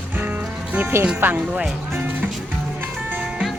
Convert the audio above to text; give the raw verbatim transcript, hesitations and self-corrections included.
มีเพลงฟังด้วย